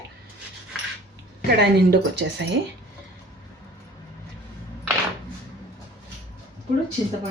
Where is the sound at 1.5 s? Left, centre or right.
Right.